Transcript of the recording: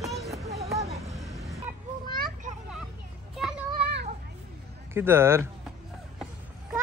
किधर?